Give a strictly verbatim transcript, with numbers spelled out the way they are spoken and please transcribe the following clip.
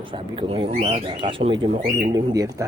Sabi ko ngayong umaga, kaso medyo makulimlim, hindi.